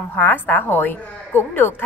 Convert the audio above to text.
Hóa xã hội cũng được.